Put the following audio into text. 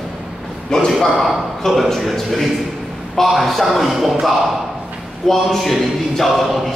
有几个办法，课本举了几个例子，包含相位移光照、光学棱镜校正 OPC。